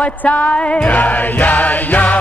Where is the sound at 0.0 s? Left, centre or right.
Left.